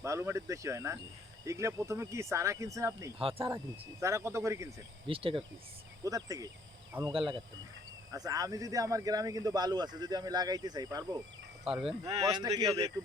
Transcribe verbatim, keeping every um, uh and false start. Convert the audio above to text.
বালু মাটির বেশি হয় না? এগুলা প্রথমে কি চারা কিনছেন আপনি? হ্যাঁ, চারা কিনছি। চারা কত করে কিনছেন? বিশ টাকা পিস। কোথার থেকে? আমাকে লাগাতে। আচ্ছা, আমি যদি আমার গ্রামে কিন্তু বালু আছে, যদি আমি লাগাইতে চাই পারবো? পারবেন। কষ্টটা কি হবে একটু?